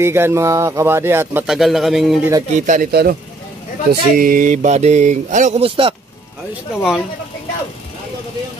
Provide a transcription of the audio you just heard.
Kaibigan, mga kabady, at matagal na kaming hindi nagkita nito, ano. Ito si Bading. Ano, kumusta? Ayos naman.